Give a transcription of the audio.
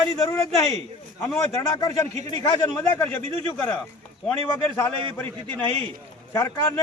જરૂર જ નહીં. અમે ધરણા કરશે ને ખીચડી ખાશે ને મજા કરશે, બીજું શું કરે? પાણી વગર ચાલે એવી પરિસ્થિતિ નહીં. સરકારને.